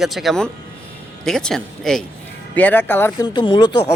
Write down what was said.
গেছে কেমন, দেখেছেন? এই পেয়ারা কালার কিন্তু মূলত।